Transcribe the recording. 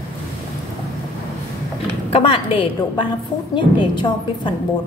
Các bạn để độ 3 phút nhé, để cho cái phần bột.